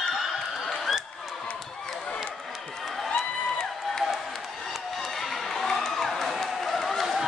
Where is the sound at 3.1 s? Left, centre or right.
Centre.